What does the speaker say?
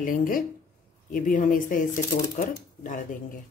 लेंगे। ये भी हम इसे ऐसे तोड़कर डाल देंगे।